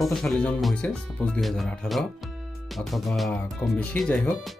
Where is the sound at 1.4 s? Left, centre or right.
Centre.